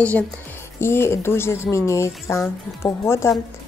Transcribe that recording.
І дуже змінюється погода.